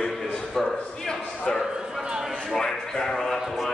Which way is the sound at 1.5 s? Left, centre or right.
Centre.